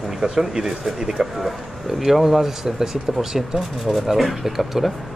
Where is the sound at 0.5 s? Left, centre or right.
Right.